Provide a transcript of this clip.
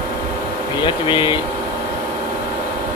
PSV.